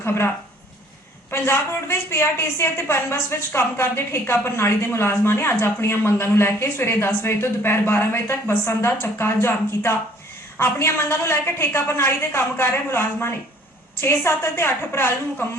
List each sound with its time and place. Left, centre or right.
0.0 s speech: left
1.3 s a woman's voice: left